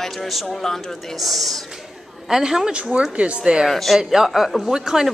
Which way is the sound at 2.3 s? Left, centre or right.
Centre.